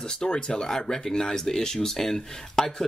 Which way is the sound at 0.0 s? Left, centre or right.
Centre.